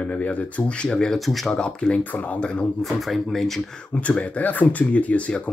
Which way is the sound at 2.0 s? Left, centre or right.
Left.